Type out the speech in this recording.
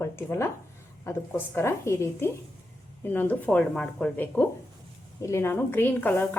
ಕೊಳ್ತೀವಲ್ಲ, ಅದಕ್ಕೋಸ್ಕರ ಈ ರೀತಿ ಇನ್ನೊಂದು ಫೋಲ್ಡ್ ಮಾಡ್ಕೊಳ್ಬೇಕು. ಇಲ್ಲಿ ನಾನು ಗ್ರೀನ್ ಕಲರ್.